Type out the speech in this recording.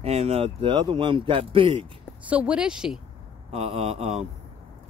And the other one got big. So what is she?